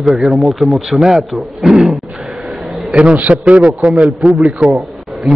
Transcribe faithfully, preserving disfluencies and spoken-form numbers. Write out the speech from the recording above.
Perché ero molto emozionato e non sapevo come il pubblico.